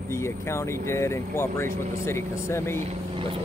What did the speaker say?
The county did in cooperation with the city of Kissimmee, with